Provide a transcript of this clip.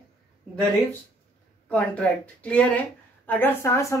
The ribs contract. Clear है? अगर सांस हम